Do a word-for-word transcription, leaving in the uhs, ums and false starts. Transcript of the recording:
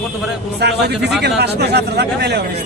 করতে পারে, কোনো স্যার, যদি ফিজিক্যাল পাস করে ছাত্র থাকতে তাহলে হবে।